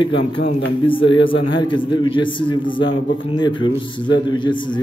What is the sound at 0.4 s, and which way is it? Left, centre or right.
Speech, left.